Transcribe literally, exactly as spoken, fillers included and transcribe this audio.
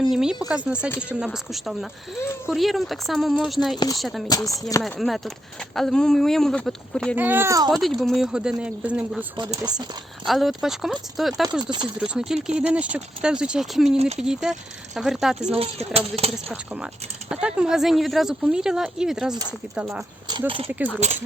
Мені, мені показано на сайті, що вона безкоштовна. Кур'єром так само можна, і ще там якийсь є метод. Але в моєму випадку кур'єр мені не підходить, бо мої години якби з ним будуть сходитися. Але от пачкомат це то також досить зручно. Тільки єдине, що те взуття, яке мені не підійде, вертати знову ж таки треба буде через пачкомат. А так в магазині відразу поміряла і відразу це віддала. Досить таки зручно.